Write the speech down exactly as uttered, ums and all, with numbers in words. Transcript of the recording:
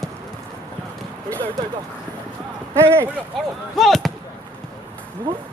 Hey, hey. 누구?